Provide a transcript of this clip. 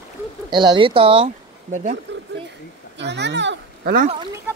Heladito, ¿verdad? Sí. Ajá. ¿Hola?